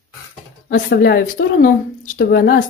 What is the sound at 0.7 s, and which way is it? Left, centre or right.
Speech, left.